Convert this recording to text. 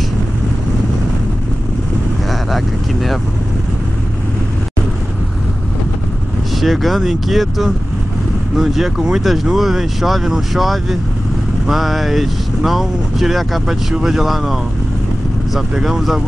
Caraca, que névoa. Chegando em Quito, num dia com muitas nuvens, chove, não chove, mas não tirei a capa de chuva de lá não. Só pegamos alguns.